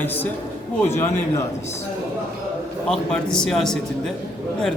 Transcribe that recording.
Ise bu ocağın evladıyız. AK Parti siyasetinde nerede?